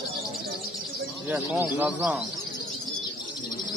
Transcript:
Якон газан.